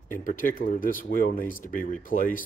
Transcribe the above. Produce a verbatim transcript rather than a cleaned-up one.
In particular, this wheel needs to be replaced.